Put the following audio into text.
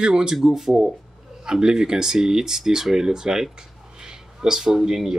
If you want to go for, I believe you can see it, this is what it looks like. Just fold in your